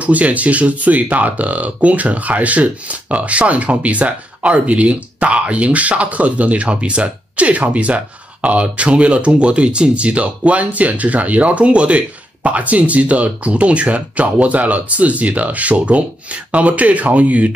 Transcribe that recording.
出线其实最大的功臣还是上一场比赛2比0打赢沙特队的那场比赛。这场比赛成为了中国队晋级的关键之战，也让中国队把晋级的主动权掌握在了自己的手中。那么这场与